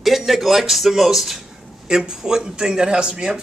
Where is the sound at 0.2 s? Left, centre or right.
Centre.